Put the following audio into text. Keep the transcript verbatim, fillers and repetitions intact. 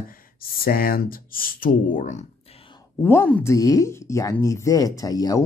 Sand storm. One day يعني ذات يوم.